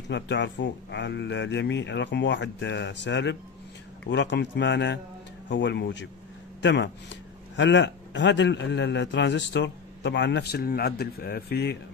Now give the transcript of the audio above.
مثل ما بتعرفوا على اليمين رقم 1 سالب ورقم 8 هو الموجب. تمام. هلا هذا الترانزستور طبعا نفس اللي نعدل فيه.